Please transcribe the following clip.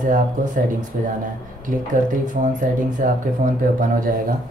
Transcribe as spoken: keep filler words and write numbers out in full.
आपको सेटिंग्स पे जाना है। क्लिक करते ही फ़ोन सेटिंग्स आपके फ़ोन पे ओपन हो जाएगा।